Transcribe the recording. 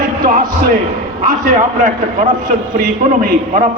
আসলে আসে আমরা একটা corruption free economy.